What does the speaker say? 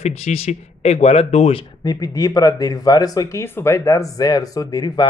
de x é igual a 2. Me pedir para derivar isso aqui, isso vai dar zero, só derivar.